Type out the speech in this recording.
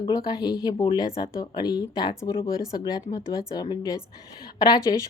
सगळं काही हे बोलल्या जातं. आणि त्याचबरोबर सगळ्यात महत्त्वाचं म्हणजेच राजेश.